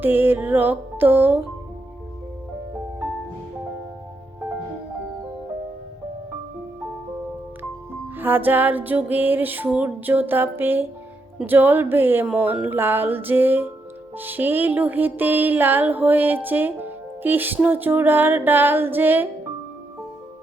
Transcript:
রক্ত। হাজার যুগের সূর্য তাপে জ্বলবে এমন লাল যে, সেই লোহিতেই লাল হয়েছে কৃষ্ণচূড়ার ডাল যে।